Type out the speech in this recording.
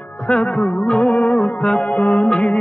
सब वो सपने।